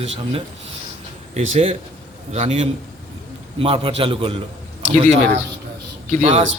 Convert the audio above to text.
সামনে এসে রানিংয়ে মারফার চালু করলো। কি দিয়ে মেরেছে? কি দিয়ে মেরেছে?